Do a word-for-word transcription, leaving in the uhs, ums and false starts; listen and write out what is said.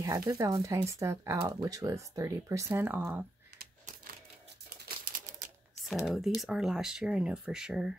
They had the Valentine's stuff out, which was thirty percent off. So these are last year, I know for sure.